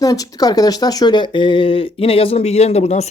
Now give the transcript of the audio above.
Çıktık arkadaşlar. Şöyle yine yazılım bilgilerini de buradan.